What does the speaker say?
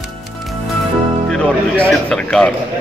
और विकसित सरकार।